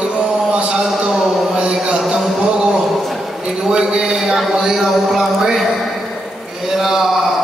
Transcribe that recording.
Último asalto me desgasté un poco y tuve que acudir a un plan B, que era